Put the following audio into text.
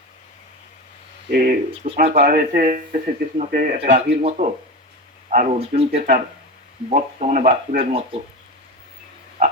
এই তুলনা করা হয়েছে শ্রীকৃষ্ণকে একটা গাভীর মতো আর অর্জুনকে তার বৎস মানে বাছুরের মতো।